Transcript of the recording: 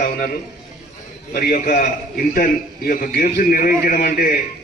ఉన్నారు. మరి ఈ యొక్క గేమ్స్ నిర్వహించడం అంటే.